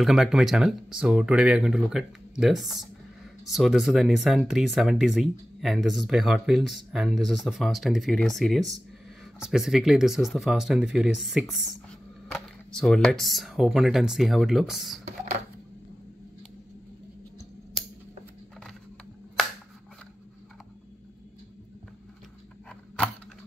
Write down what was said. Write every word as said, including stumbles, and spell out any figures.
Welcome back to my channel. So today we are going to look at this. So this is the Nissan three seventy Z, and this is by Hot Wheels, and this is the Fast and the Furious series. Specifically, this is the Fast and the Furious six. So let's open it and see how it looks.